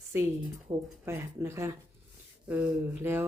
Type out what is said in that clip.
4 6 8 นะคะ เออแล้ว